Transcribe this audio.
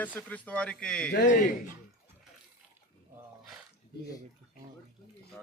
యేసుక్రీస్తు వారికి.